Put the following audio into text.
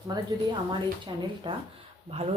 তোমাদের যদি আমার এই চ্যানেলটা ভালো